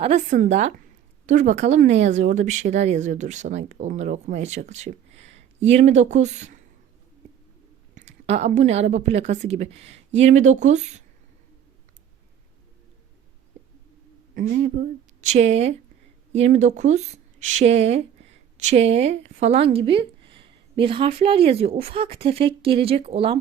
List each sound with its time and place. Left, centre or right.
0.0 s speech: right
7.9 s speech: right
14.3 s speech: right